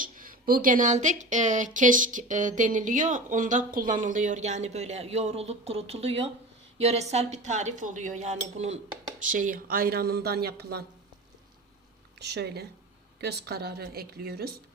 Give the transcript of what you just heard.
Bu genelde keşk deniliyor. Onda kullanılıyor yani böyle yoğrulup kurutuluyor. Yöresel bir tarif oluyor yani bunun şeyi ayranından yapılan. Şöyle göz kararı ekliyoruz.